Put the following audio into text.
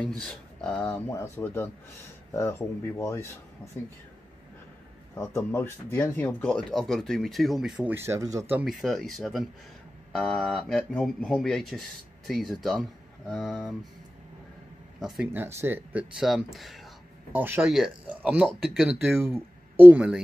What else have I done? Hornby wise, I think I've done most. The only thing I've got to do me two Hornby 47s. I've done me 37. My Hornby HSTs are done. I think that's it. But I'll show you. I'm not going to do all my